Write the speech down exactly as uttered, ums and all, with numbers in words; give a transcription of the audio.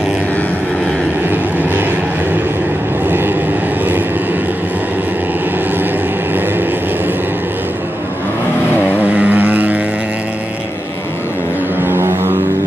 (no speech)